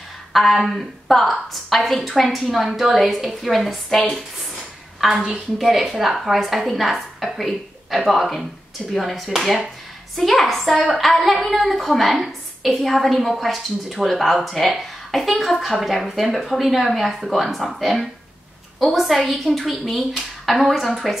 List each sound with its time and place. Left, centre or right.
0.3 s a woman's voice: centre
5.0 s a woman's voice: centre